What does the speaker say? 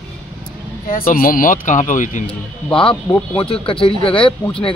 तो मौत कहाँ पे हुई थी इनकी? वहाँ वो पहुँचे, कचहरी पे गए पूछने।